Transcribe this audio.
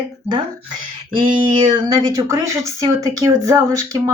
Да? І навіть у кришечці отакі от залишки.